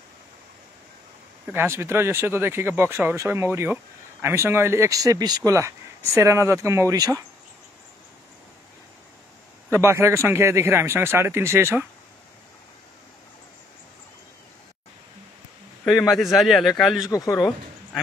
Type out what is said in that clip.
यो घाँसभित्र यो सेतो देखिएको बक्सहरू सबै मौरी हो। हामीसँग अहिले 120 गोला सेराना जातको मौरी छ र बाख्राको सङ्ख्या यतिखेर हामीसँग 350 छ। र यो माथि जाली हालेको कालिजको खोर हो।